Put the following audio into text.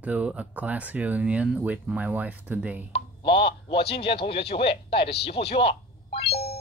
To a class reunion with my wife today. 妈，我今天同学聚会，带着媳妇去了。